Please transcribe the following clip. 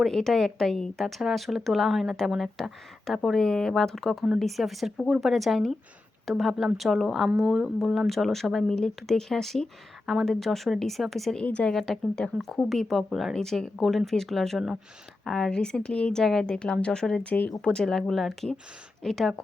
এটাই একটাই, তাছাড়া আসলে তোলা হয় না তেমন একটা। তারপরে বাঁধন কখনো ডিসি অফিসের পুকুর পাড়ে যায়নি, তো ভাবলাম চলো, আম্মু বললাম চলো সবাই মিলে একটু দেখে আসি। আমাদের যশোরের ডিসি অফিসের এই জায়গাটা কিন্তু এখন খুবই পপুলার এই যে গোল্ডেন ফিশগুলোর জন্য। আর রিসেন্টলি এই জায়গায় দেখলাম যশোরের যেই উপজেলাগুলো আর কি, এটা।